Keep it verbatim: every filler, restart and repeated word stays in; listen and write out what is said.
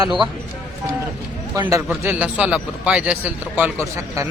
तालुका पंढरपूर, जिल्हा सोलापूर. पाहिजे असेल तर कॉल करू शकता.